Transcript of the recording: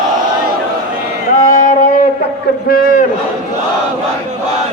নারায়ে তাকবীর।